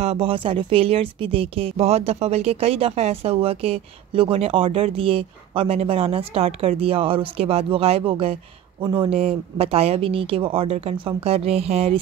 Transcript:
बहुत सारे फेलियर्स भी देखे। बहुत दफ़ा, बल्कि कई दफ़ा ऐसा हुआ कि लोगों ने ऑर्डर दिए और मैंने बनाना स्टार्ट कर दिया और उसके बाद वो गायब हो गए। उन्होंने बताया भी नहीं कि वो ऑर्डर कंफर्म कर रहे हैं।